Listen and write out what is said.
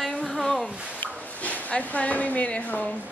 I'm home. I finally made it home.